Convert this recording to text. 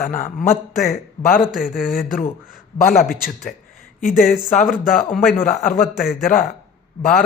ಮತ್ತೆ ಭಾರತದ ಎದುರು ಬಾಲ ಬಿಚ್ಚುತ್ತೆ. ಇದೇ 1965ರ ಭಾರತ.